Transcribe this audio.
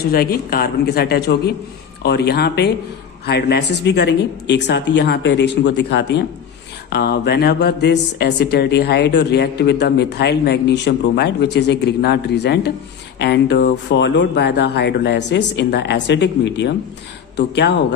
हो जाएगी, कार्बन के साथ अटैच होगी। और यहाँ पे हाइड्रोलाइसिस भी करेंगे एक साथ ही, यहाँ पे रिएक्शन को दिखाती हैं। Whenever this acetaldehyde react with the methyl magnesium bromide, which is a Grignard reagent, and followed by the hydrolysis in the acidic medium, तो क्या होगा?